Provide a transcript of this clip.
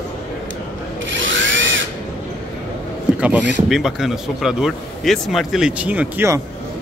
Acabamento bem bacana, soprador. Esse marteletinho aqui, ó,